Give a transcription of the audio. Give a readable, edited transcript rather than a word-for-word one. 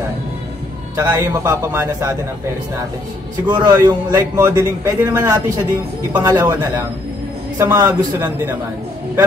Tsaka yung mapapamana sa atin ng parents natin. Siguro yung like modeling, pwede naman natin siya din ipangalawa na lang sa mga gusto lang din naman. Pero